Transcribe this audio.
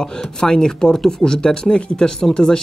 fajnych portów użytecznych i też są te